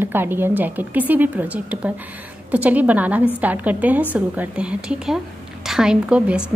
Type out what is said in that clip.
Cardigan, jacket, किसी भी project पर। तो चलिए बनाना भी स्टार्ट करते हैं, शुरू करते हैं, ठीक है। टाइम को वेस्ट।